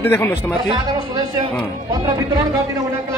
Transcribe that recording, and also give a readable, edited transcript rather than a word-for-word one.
देखाउनुहोस् त माथि। साधारण सदस्य पत्र वितरण गरिदिन हुनका।